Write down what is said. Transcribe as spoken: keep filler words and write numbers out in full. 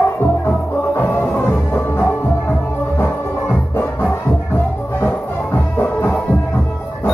(no speech)